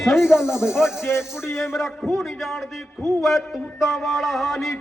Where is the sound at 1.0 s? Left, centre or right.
Left.